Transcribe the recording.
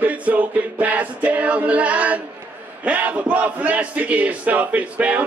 Token, pass it down the line. Have a puff of that sticky stuff, it's bound.